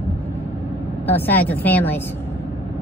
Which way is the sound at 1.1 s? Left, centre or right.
Centre.